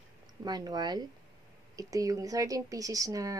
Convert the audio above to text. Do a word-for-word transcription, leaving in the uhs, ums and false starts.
Manual. Ito yung thirteen pieces na.